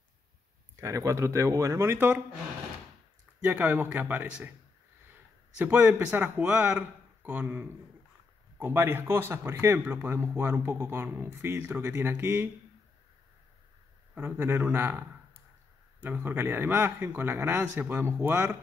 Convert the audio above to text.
KN4TU en el monitor. Y acá vemos que aparece. Se puede empezar a jugar con varias cosas. Por ejemplo, podemos jugar un poco con un filtro que tiene aquí para obtener la mejor calidad de imagen. Con la ganancia podemos jugar.